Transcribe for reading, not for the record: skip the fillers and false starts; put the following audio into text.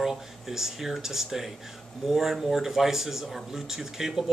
It is here to stay. More and more devices are Bluetooth capable.